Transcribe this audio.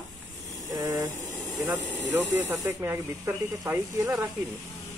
වෙනත් විලෝපීය සතෙක් මෙයාගේ බිත්තර ටික කයි කියලා රකින්නේ.